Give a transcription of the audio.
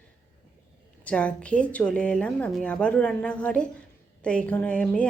চা খেয়ে চলে এলাম আমি আবারও রান্নাঘরে। তো এখানে আমি